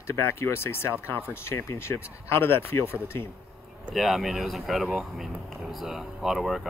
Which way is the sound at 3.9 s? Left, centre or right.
Centre.